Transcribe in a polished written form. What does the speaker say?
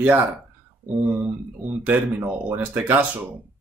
Un término o en este caso